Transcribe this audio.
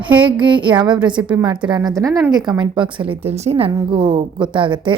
ಹೇಗೆ ಯಾವ್ಯಾವ ರೆಸಿಪಿ ಮಾಡ್ತೀರಾ ಅನ್ನೋದನ್ನು ನನಗೆ ಕಮೆಂಟ್ ಬಾಕ್ಸಲ್ಲಿ ತಿಳಿಸಿ, ನನಗೂ ಗೊತ್ತಾಗುತ್ತೆ.